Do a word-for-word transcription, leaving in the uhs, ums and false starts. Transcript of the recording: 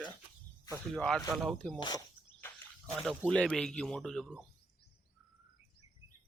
પછી જો આ તલ સૌથી મોટો, આ તો ફૂલે બે ગયું મોટું જબરું.